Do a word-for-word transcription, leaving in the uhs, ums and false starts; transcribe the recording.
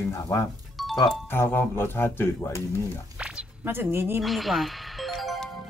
ถามว่าก็ข้าวก็รสชาติจืดกว่าอีนี่อ่ะ มาถึงนี่นี่ดีกว่า